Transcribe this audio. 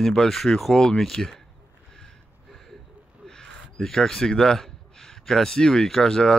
Небольшие холмики. И, как всегда, красивые. И каждый раз.